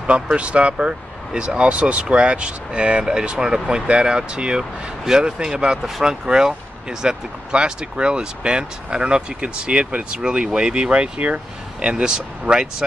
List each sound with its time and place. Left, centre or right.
0.0 s speech: right
11.8 s speech: right